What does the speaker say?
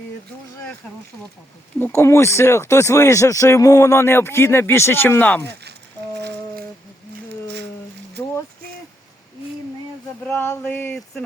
Дуже хорошу лопату. Ну, комусь хтось вирішив, що йому воно необхідне більше, ніж нам. Доски і не забрали цемент.